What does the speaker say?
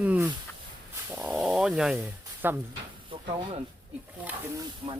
อ๋อ ใหญ่ส่ำ ตัวเก่ามันอีกคู่เป็นหมัน